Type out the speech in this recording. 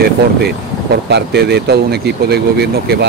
Deporte por parte de todo un equipo de gobierno que va.